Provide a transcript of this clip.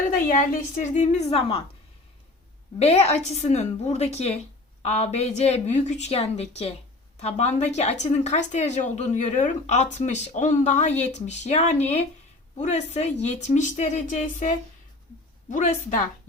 Da yerleştirdiğimiz zaman B açısının buradaki ABC büyük üçgendeki tabandaki açının kaç derece olduğunu görüyorum. 60. 10 daha 70. Yani burası 70 derece ise burası da